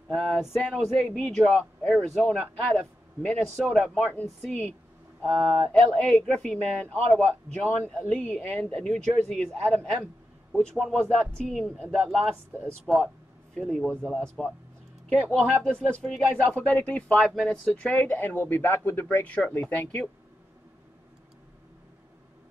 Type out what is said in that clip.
San Jose, Bidra, Arizona, Adif, Minnesota, Martin C., LA, Griffey Man, Ottawa, John Lee, and New Jersey is Adam M. Which one was that team, that last spot? Philly was the last spot. Okay, we'll have this list for you guys alphabetically. 5 minutes to trade, and we'll be back with the break shortly. Thank you.